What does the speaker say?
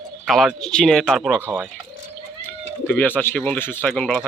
Colour চিনে তারপরও খাওয়ায়। তো ভিউয়ার্স, আজকে বন্ধু সুস্থ থাকবেন, ভালো।